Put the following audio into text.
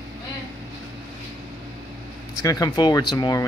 It's going to come forward some more.